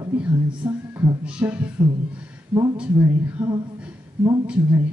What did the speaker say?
Behind, side cross, shuffle, Monterey half, Monterey.